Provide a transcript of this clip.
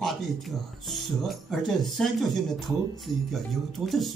画的一条蛇，而这三角形的头是一条有毒的蛇。